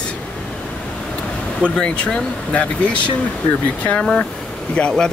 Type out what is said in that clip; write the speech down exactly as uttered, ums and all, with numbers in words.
Wood grain trim, navigation, rear view camera. You got leather.